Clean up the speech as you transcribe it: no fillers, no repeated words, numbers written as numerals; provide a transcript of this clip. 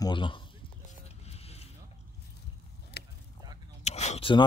Можно. Цена.